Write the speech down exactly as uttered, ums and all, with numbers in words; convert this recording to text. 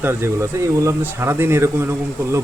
তার যেগুলো আছে এগুলো আপনি সারাদিন এরকম এরকম করলেও।